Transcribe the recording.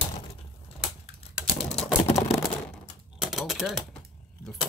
Okay. The